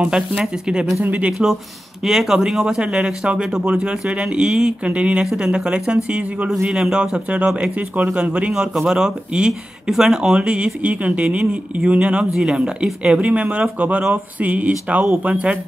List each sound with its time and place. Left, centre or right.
0.0 s speech: centre
1.0 s speech: right
2.0 s speech: centre
5.2 s speech: centre